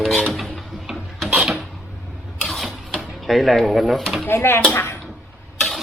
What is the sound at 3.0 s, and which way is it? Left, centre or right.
Speech, centre.